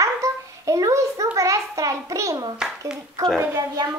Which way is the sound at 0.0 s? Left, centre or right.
Right.